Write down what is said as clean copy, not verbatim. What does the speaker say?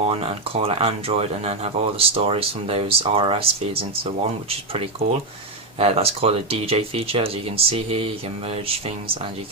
One and call it Android, and then have all the stories from those RSS feeds into one, which is pretty cool. That's called a DJ feature. As you can see here, you can merge things and you